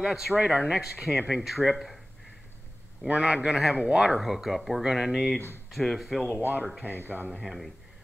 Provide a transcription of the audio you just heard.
That's right, our next camping trip, we're not going to have a water hookup. We're going to need to fill the water tank on the Hemi.